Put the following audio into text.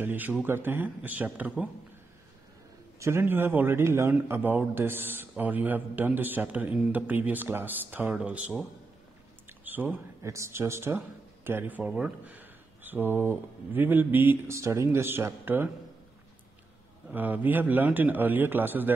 चलिए शुरू करते हैं इस chapter को। Children, you have already learned about this or you have done this chapter in the previous class, third also. So it's just a carry forward. So we will be studying this chapter. We have learned in earlier classes that